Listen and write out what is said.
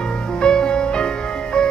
(no speech)